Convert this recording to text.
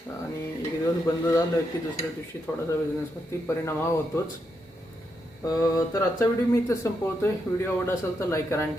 आणि एक दिवस बंद झालं की दुसऱ्या दिवशी थोडासा बिझनेसवरती परिणाम हा होतोच. तर आजचा व्हिडिओ मी इथेच संपवतोय. व्हिडिओ आवडला असेल तर लाईक करा आणि.